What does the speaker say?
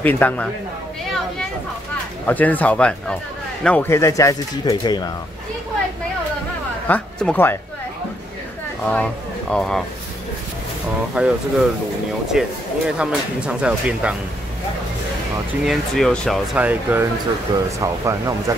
便当吗？没有，今天是炒饭。哦，今天是炒饭哦。那我可以再加一只鸡腿，可以吗？鸡腿没有了，卖完了。啊，这么快？对。哦哦好。哦，还有这个卤牛腱，因为他们平常才有便当。啊，今天只有小菜跟这个炒饭，那我们再。